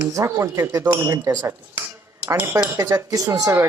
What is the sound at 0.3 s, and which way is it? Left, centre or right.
Speech, right.